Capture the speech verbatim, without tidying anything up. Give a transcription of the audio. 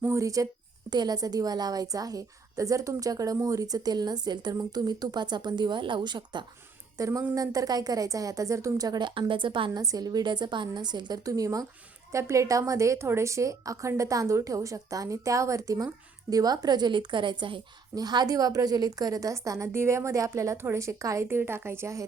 मोहरीच्या तेलाचा दिवा लावायचा आहे. तर जर तुमच्याकडं मोहरीचं तेल नसेल तर मग तुम्ही तुपाचा पण दिवा लावू शकता. तर मग नंतर काय करायचं आहे, आता जर तुमच्याकडे आंब्याचं पान नसेल, विड्याचं पान नसेल तर तुम्ही मग त्या प्लेटामध्ये थोडेसे अखंड तांदूळ ठेवू शकता आणि त्यावरती मग दिवा प्रज्वलित करायचा आहे. आणि हा दिवा प्रज्वलित करत असताना दिव्यामध्ये आपल्याला थोडेसे काळे तीळ टाकायचे आहेत.